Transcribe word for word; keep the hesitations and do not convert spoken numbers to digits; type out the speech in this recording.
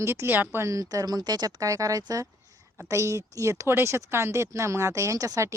घेतली आपण, तर मग त्याच्यात काय करायचं, आता हे थोडेसेच कांदे आहेत ना, मग आता यांच्यासाठी.